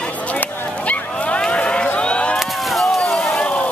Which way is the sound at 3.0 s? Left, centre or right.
Centre.